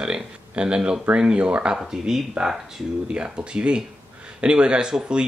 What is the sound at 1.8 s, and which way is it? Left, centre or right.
Speech, centre.